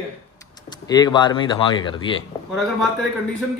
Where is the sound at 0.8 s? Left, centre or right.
Centre.